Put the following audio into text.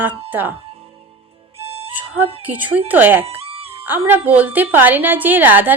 আত্মা, সব কিছুই তো এক। আমরা বলতে পারি না যে রাধা।